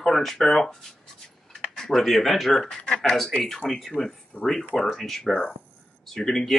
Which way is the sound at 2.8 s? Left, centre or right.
Centre.